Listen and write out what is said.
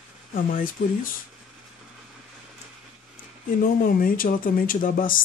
a mais por isso. E normalmente ela também te dá bastante.